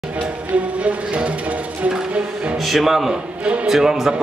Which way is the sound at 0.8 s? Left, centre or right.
Right.